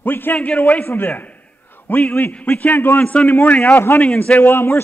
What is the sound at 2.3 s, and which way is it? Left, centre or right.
Speech, left.